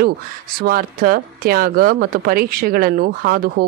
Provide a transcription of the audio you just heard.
ಸ್ವಾರ್ಥ, ತ್ಯಾಗ ಮತ್ತು ಪರೀಕ್ಷೆಗಳನ್ನು ಹಾದು.